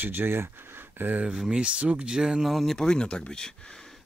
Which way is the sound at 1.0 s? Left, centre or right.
Right.